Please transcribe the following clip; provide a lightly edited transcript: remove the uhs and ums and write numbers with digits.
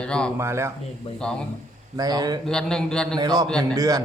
รอบ มาแล้ว สอง ใน เดือนหนึ่งเดือนหนึ่ง ในรอบ สองเดือน 1 เดือน